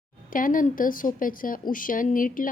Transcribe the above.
त्यानंतर सोफ्याच्या उशा नीट.